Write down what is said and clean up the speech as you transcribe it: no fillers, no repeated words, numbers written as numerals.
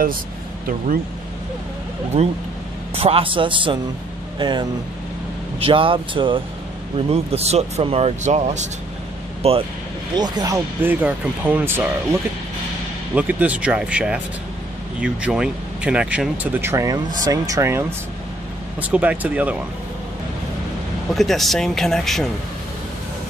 The root process and job to remove the soot from our exhaust. But look at how big our components are. Look at this drive shaft, U-joint connection to the trans, same trans. Let's go back to the other one. Look at that same connection.